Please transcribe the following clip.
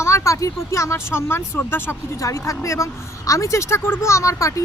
আমার পার্টির প্রতি আমার সম্মান, শ্রদ্ধা সব কিছু জারি থাকবে এবং আমি চেষ্টা করব আমার পার্টি।